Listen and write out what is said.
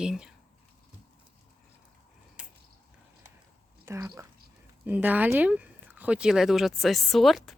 Так, далі хотіла я дуже цей сорт.